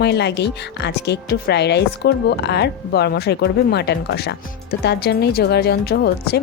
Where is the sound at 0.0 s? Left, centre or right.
Left.